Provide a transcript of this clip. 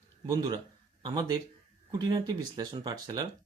বন্ধুরা, আমাদের খুঁটিনাটি বিশ্লেষণ পাঠশালার।